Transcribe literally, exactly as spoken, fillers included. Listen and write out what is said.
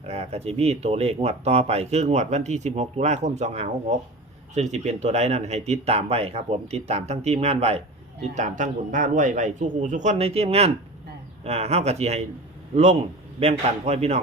อ่าก็จะมีตัวเลขงวดต่อไปคืองวดวันที่ สิบหก ตุลาคม สองห้าหกหก ซึ่งสิเป็นตัวใดนั่นให้ติดตามไว้ครับผมติดตามทั้งทีมงานไว้ติดตามทั้งบุญผ้ารวยไว้สู้คู่สู้คนในทีมงาน ค่ะ อ่าเฮาก็สิให้ลงแบ่งปันพ่อพี่น้อง